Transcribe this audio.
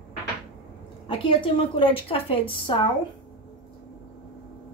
Aqui eu tenho uma colher de café de sal.